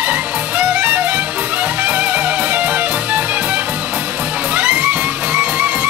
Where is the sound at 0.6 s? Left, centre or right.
Centre.